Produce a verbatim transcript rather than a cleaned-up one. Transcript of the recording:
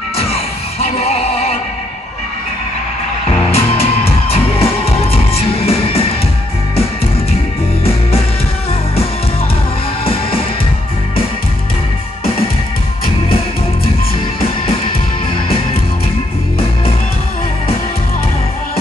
Come on.